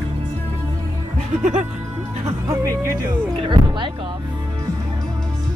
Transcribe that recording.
You're doing. Gonna rip the leg off.